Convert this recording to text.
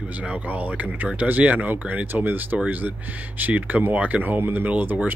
He was an alcoholic and a drunk. I said, yeah, no, Granny told me the stories that she'd come walking home in the middle of the worst